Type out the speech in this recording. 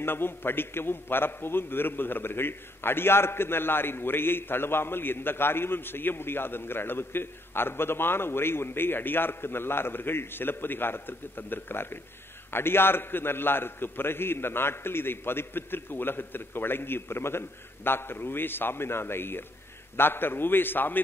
எண்ணவும் படிக்கவும் பரப்பவும் விரும்புகிறவர்கள் அடியார்க்கு நல்லாரின் உரையை தழுவாமல் எந்த காரியமும் செய்ய முடியாது என்கிற அளவுக்கு அற்புதமான உரை ஒன்றை அடியார்க்கு நல்லார் அவர்கள் சிலப்பதிகாரத்திற்கு தந்திருக்கிறார்கள். அடியார்க்கு நல்லாருக்கு பிறகு இந்த நாட்டில் இதை பதிப்பித்திற்கு உலகத்திற்கு வழங்கிய பெருமகன் டாக்டர் உவே சாமிநாத ஐயர். டாக்டர் உவே சாமி.